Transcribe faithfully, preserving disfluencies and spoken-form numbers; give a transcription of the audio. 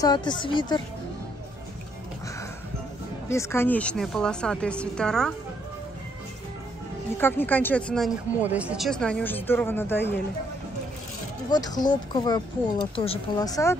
Полосатый свитер. Бесконечные полосатые свитера. Никак не кончается на них мода. Если честно, они уже здорово надоели. И вот хлопковое поло тоже полосатое.